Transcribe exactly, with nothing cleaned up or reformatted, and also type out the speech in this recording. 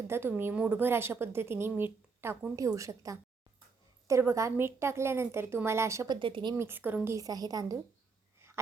तुम्ही मूठभर अशा पद्धतीने मीठ टाकून ठेवू शकता. तर बघा, मीठ टाकल्यानंतर तुम्हाला अशा पद्धतीने मिक्स करून घ्यायचं आहे तांदूळ.